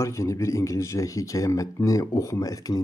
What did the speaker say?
Yeni bir İngilizce hikaye metni okuma etkinliği.